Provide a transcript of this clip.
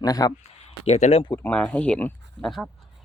นะครับ เดี๋ยวจะเริ่มผุดมาให้เห็นนะครับ